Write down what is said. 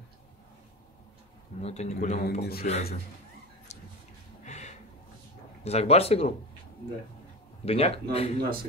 Ну, это не Кулема, Не похоже. связан. За Ак Барс игру? Да. Дыняк? Но у нас.